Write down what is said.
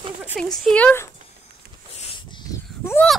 Favorite things here. What?